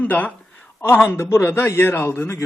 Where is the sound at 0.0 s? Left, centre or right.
Left.